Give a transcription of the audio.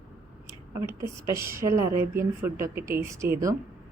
അവിടുത്തെ special Arabian ഫുഡൊക്കെ taste ചെയ്തു.